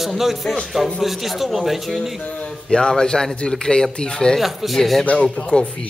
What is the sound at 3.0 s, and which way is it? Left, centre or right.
Speech, centre.